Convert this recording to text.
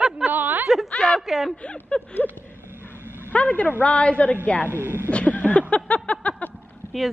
Not. Just joking. How to get a rise out of Gabby. He is.